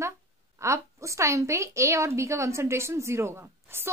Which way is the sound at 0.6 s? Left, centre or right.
Right.